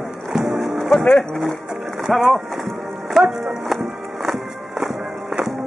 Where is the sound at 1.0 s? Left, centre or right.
Left.